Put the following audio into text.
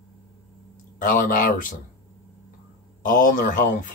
Allen Iverson on their home.